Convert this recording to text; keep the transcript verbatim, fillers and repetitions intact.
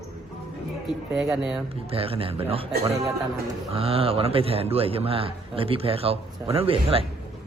พลิกแพ้กันเนี่ยครับ พลิกแพ้คะแนนไปเนาะวัน ไปแทนกับตันหันนะ อ่าวันนั้นไปแทนด้วยใช่ไหมเลยพลิกแพ้เขาวันนั้นเวทเท่าไหร่